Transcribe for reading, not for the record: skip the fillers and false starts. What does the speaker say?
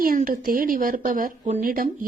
என்று தேடி வருபவர் உன்னிடம்.